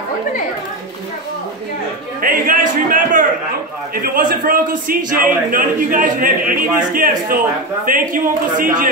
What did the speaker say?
Open it. Hey, you guys, remember, if it wasn't for Uncle CJ, none of you guys would have any of these gifts. So thank you, Uncle CJ.